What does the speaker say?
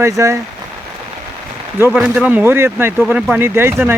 आहे. जोपर्यंत त्याला मोहर येत नाही तोपर्यंत पाणी द्यायचं नाही.